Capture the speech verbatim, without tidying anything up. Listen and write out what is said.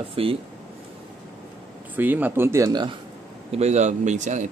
Phí phí mà tốn tiền nữa. Thì bây giờ mình sẽ lại.